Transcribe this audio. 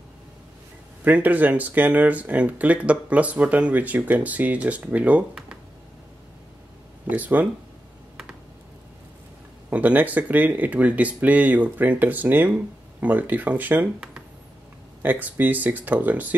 Printers and Scanners, and click the plus button which you can see just below this one. On the next screen, it will display your printer's name, multifunction XP6000C.